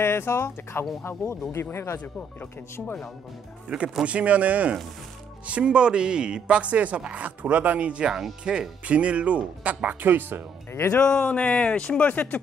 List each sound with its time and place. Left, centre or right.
0.0 s speech: left
3.6 s speech: right
11.0 s speech: centre